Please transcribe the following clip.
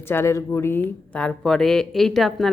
চালের গুঁড়ি, তারপরে এইটা আপনারা।